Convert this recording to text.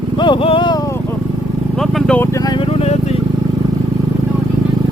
โอ้โห รถมันโดดยังไงไม่รู้นะ FC